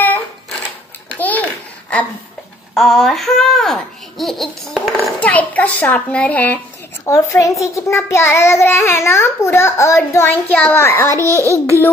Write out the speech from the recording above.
Okay, अब और हाँ, ये एक यूनिक टाइप का शार्पनर है। और फ्रेंड्स ये कितना प्यारा लग रहा है ना, पूरा अर्थ ड्राइंग किया हुआ है। और ये एक ग्लू।